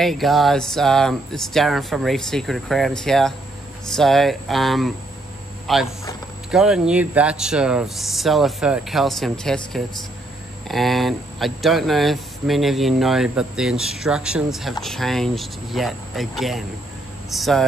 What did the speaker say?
Hey guys, it's Darren from Reef Secret Aquariums here. So I've got a new batch of Salifert calcium test kits, and I don't know if many of you know, but the instructions have changed yet again. So